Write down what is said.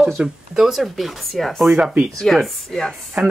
Those are beets, yes. Oh, you got beets. Yes, good. Yes. And